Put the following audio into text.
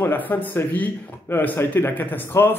À la fin de sa vie, ça a été la catastrophe.